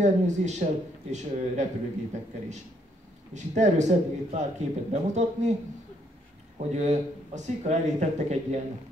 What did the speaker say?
Képernyőzéssel és repülőgépekkel is. És itt erről szeretnék egy pár képet bemutatni, hogy a szikla elé tettek egy ilyen